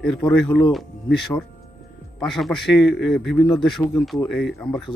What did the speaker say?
এরপরেই হলো মিশর। পাশাপাশি বিভিন্ন দেশেও কিন্তু এই আম্বার খেজুর।